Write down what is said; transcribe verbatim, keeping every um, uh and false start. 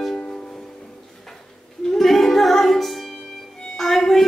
Midnight, I wake.